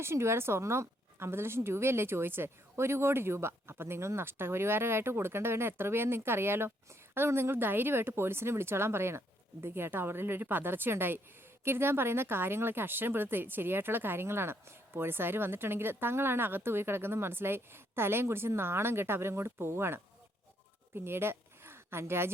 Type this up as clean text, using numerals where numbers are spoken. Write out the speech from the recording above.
ലക്ഷം രൂപയുടെ സ്വർണം 50 ലക്ഷം രൂപയല്ലേ ചോദിച്ചത്, 1 കോടി രൂപ. അപ്പം നിങ്ങൾ നഷ്ടപരിഹാരമായിട്ട് കൊടുക്കേണ്ട വേണ്ട എത്ര രൂപയാണെന്ന് നിങ്ങൾക്ക് അറിയാലോ. അതുകൊണ്ട് നിങ്ങൾ ധൈര്യമായിട്ട് പോലീസിനെ വിളിച്ചോളാൻ പറയണം. ഇത് കേട്ട അവരിലൊരു പതർച്ചയുണ്ടായി. കിരിതാൻ പറയുന്ന കാര്യങ്ങളൊക്കെ അക്ഷരം പ്രതി ശരിയായിട്ടുള്ള കാര്യങ്ങളാണ്. പോലീസുകാർ വന്നിട്ടുണ്ടെങ്കിൽ തങ്ങളാണ് അകത്ത് പോയി കിടക്കുന്നത് മനസ്സിലായി തലയും കുടിച്ച് നാണം കെട്ട് അവരങ്ങോട്ട് പോവുകയാണ്. പിന്നീട് അനുരാജ്.